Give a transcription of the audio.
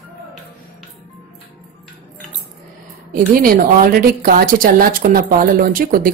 ఇది నేను ఆల్రెడీ కాచి చల్లార్చుకున్న పాలలోంచి కొద్దిగా.